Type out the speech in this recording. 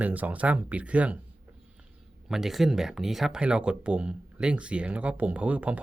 1 2 3 ปิดเครื่อง มันจะขึ้นแบบนี้ครับ ให้เรากดปุ่มเร่งเสียงแล้วก็ปุ่ม power พร้อม